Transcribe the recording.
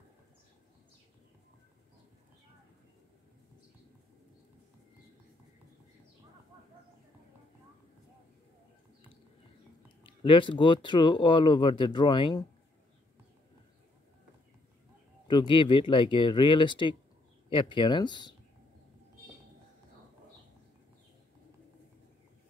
Let's go through all over the drawing to give it like a realistic appearance.